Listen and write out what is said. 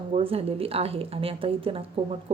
आंघोळ झालेली आहे आणि आता इथे ना कोमट.